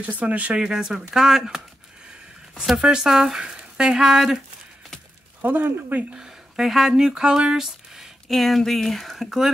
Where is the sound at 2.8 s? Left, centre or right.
Centre.